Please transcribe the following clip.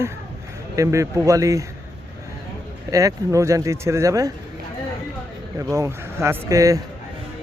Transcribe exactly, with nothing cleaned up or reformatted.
MV Pubali এক নৌযানটি ছেড়ে যাবে এবং আজকে।